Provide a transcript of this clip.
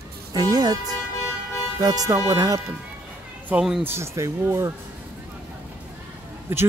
And yet, that's not what happened. Following the Six-Day War, the Jews